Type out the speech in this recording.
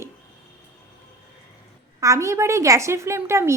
আমি এবারে গ্যাসের ফ্লেমটা